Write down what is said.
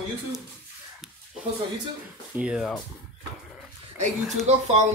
YouTube? Post on YouTube? Yeah. Hey, YouTube, go follow.